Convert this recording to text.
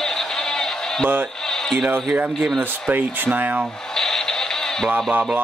But, you know, here I'm giving a speech now. Blah, blah, blah.